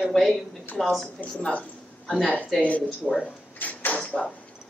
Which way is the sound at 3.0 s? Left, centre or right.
Centre.